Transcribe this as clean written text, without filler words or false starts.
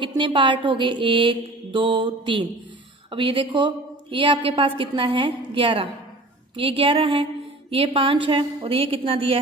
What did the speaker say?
कितने पार्ट हो गए? 1 2 3। अब ये देखो, ये आपके पास कितना है? 11, ये 11 है, ये 5 है और ये कितना दिया?